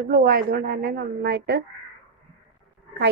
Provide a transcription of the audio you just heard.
Glue ആയതുകൊണ്ട് തന്നെ നന്നായിട്ട്.